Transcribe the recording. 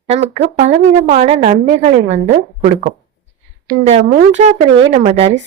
நமக்கு பலவிதமான நன்மைகளை வந்து கொடுக்கும். இந்த மூன்றாம் பிறையை நம்ம.